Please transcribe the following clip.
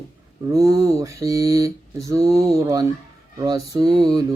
Ruhi জুরন রসুলু।